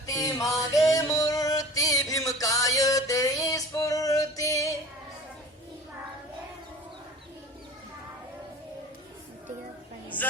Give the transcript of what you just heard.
मागे मूर्ती भीमकाय देई स्फूर्ती.